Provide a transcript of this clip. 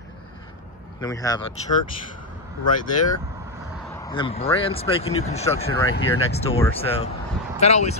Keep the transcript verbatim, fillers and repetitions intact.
Then we have a church right there. And then brand spanking new construction right here next door. So that always